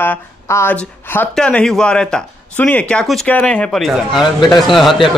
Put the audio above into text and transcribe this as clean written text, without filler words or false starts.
आज हत्या नहीं हुआ रहता। सुनिए क्या कुछ कह रहे हैं परिजन। हमारे बेटा के संगे हत्या।